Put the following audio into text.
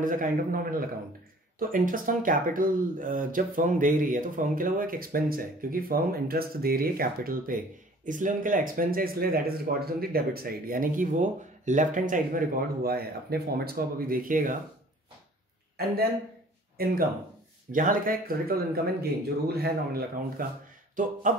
Is a kind of nominal account. तो interest on capital जब firm दे रही है तो फर्म के लिए वो एक एक्सपेंस है, क्योंकि फर्म इंटरेस्ट दे रही है कैपिटल पे, इसलिए उनके लिए एक्सपेंस है, इसलिए that is recorded on the debit side, यानी कि वो left hand side में रिकॉर्ड हुआ है। अपने फॉर्मेट्स को आप अभी देखिएगा। And then income, यहाँ लिखा है credit on income and gain, जो रूल है नॉमिनल अकाउंट का। तो अब